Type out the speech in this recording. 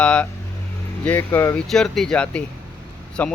જે એક વિચરતી જાતિ.